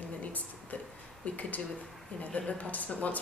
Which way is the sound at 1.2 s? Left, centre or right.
Left.